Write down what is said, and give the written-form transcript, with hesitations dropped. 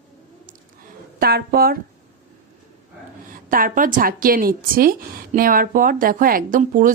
তারপর ঝাঁকিয়ে নিচ্ছি। নেওয়ার পর দেখো একদম পুরো।